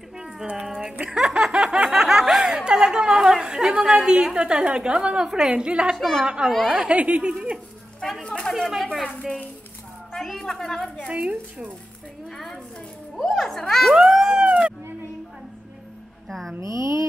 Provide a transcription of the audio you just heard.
May vlog. Talaga mga, yung mga dito talaga, mga friendly, lahat kumakaway. Paano mapanood my birthday? Si Sa YouTube. Oo, sarap! Dami.